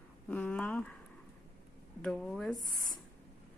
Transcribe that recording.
Uma, duas.